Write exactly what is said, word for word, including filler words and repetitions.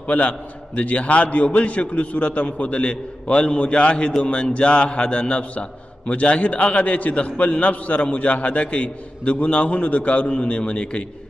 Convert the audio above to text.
خپله د جهاد یو بل شکل صورت هم ښودلی، والمجاهد من جاهد نفسه، مجاهد هغه دی چې د خپل نفس سره مجاهده کوي، د ګناهونو د کارونو نه منع کوي.